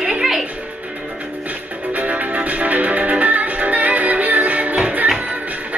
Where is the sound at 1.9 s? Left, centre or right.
Right.